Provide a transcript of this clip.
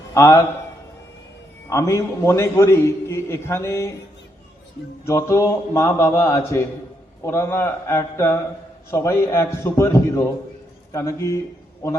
আর আমি মনে করি কি এখানে যত মা বাবা আছে, ওরা না একটা সবাই এক সুপার হিরো, কেন কি।